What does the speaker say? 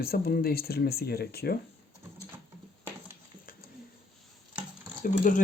Bunun değiştirilmesi gerekiyor. Ve burada.